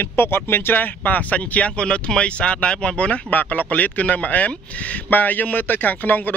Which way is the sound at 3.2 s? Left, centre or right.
Left.